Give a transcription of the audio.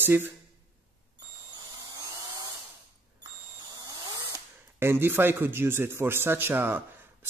And if I could use it for such a